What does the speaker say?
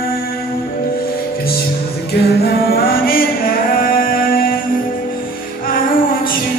'Cause you're the girl I want in life. I want you.